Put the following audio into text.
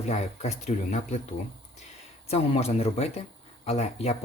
Вставляю кастрюлю на плиту. Цього можна не робити, але я